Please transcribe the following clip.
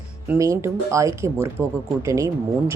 மீண்டும் ஐக்கிய முற்போக்கு கூட்டணி 3.